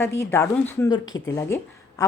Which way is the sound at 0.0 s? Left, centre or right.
Centre.